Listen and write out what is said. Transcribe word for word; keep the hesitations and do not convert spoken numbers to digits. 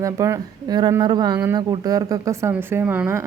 അപ്പോൾ ഈ റണ്ണർ വാങ്ങുന്ന കൂട്ടുകാർക്കൊക്കെ സംശയമാണ്.